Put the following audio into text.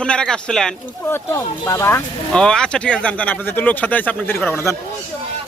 এর আগে আসছিলেন? প্রথম বাবা। ও আচ্ছা, ঠিক আছে, যান যান, আপনাদের তো লোক সাথে আছে, আপনাকে দেরি করাবো না, যান।